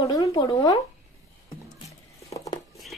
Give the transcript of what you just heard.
போடுவோம்.